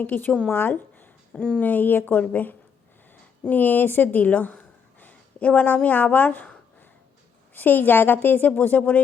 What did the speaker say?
কিছু মাল ইয়ে করবে, নিয়ে এসে দিল। এবার আমি আবার সেই জায়গাতে এসে বসে পড়ে।